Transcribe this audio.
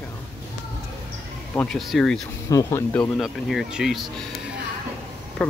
Bunch of Series 1 building up in here. Jeez. Probably.